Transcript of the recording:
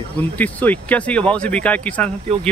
2981 के भाव से बिका है किसान साथियों।